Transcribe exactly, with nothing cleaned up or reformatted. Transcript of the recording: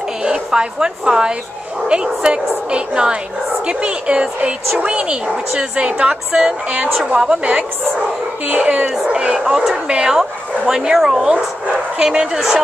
A five one five, eight six eight nine. Skippy is a Chiweenie, which is a Dachshund and Chihuahua mix. He is a altered male, one year old, came into the shelter.